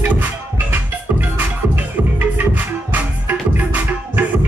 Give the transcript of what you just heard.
(no speech)